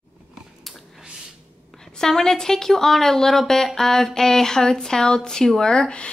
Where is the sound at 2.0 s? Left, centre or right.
Centre.